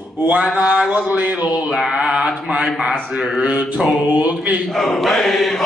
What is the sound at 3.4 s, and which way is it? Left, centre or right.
Speech, right.